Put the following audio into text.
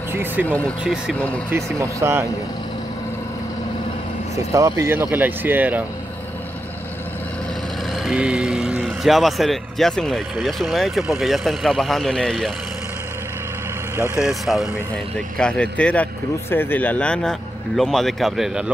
Muchísimos, muchísimos, muchísimos años se estaba pidiendo que la hicieran y ya va a ser, ya es un hecho, ya es un hecho porque ya están trabajando en ella. Ya ustedes saben, mi gente, carretera Cruce de la Lana, Loma de Cabrera.